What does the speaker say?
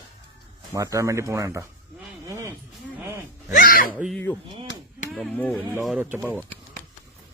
മാറ്റാൻ വേണ്ടി പോണേണ്ട. അയ്യോ അമ്മോ, എല്ലാവരും ഒച്ചപ്പാവാ.